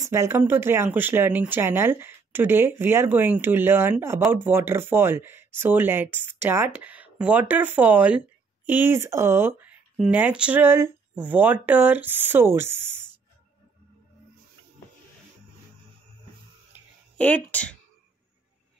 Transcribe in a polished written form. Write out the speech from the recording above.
Welcome to Triankush Learning Channel. Today we are going to learn about waterfall. So let's start. Waterfall is a natural water source. It